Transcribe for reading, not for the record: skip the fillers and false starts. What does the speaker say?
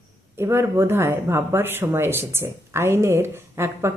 এবার বোধহয় ভাববার সময় এসেছে। আইনের এক।